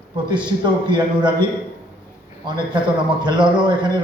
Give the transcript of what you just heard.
প্রতিষ্ঠিত ক্রীড়ানুরাগী, অনেক খ্যাতনামা খেলোয়াড়ও এখানে।